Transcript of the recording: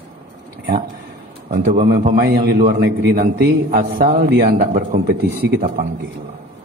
Ya. Untuk pemain-pemain yang di luar negeri nanti, asal dia tidak berkompetisi, kita panggil.